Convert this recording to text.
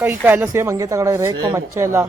ಈ ಎಲ್ಲ ಸೇಮ್ ಹಂಗೆ ತಗೊಂಡ ರೇಕು ಮಚ್ಚೆ ಎಲ್ಲ.